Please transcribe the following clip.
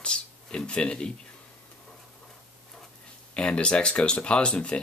infinity. And as x goes to positive infinity,